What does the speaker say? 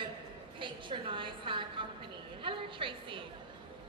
Patronize her company. Hello, Tracy.